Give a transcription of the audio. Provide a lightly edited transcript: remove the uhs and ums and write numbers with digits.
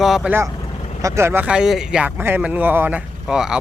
งอไปแล้ว ถ้าเกิดว่าใครอยากไม่ให้มันงอนะก็เอา